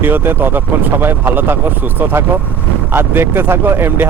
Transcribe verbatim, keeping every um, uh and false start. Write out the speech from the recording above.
ভিডিওতে। ততক্ষণ সবাই ভালো থাকো, সুস্থ থাকো আর দেখতে থাকো এমডি।